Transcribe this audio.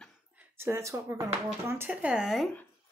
So that's what we're going to work on today.